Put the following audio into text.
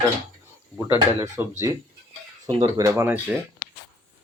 বুটার ডালের সবজি সুন্দর করে বানাইছে।